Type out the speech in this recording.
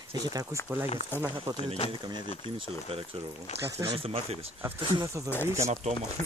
Έχετε ακούσει πολλά για αυτόν, αλλά ποτέ δεν Και να γίνεται καμιά διακίνηση εδώ πέρα, ξέρω εγώ. Και να είμαστε μάρτυρες. Αυτός είναι ο Θοδωρής. Κανένα πτώμα.